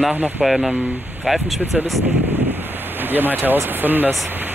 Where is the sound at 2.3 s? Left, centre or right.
Right.